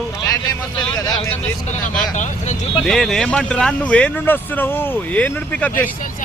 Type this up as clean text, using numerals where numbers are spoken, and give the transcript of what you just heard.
నేనేమంటున్నా, నువ్వు ఏ నుండి వస్తున్నావు, ఏ నుండి పికప్ చేసి?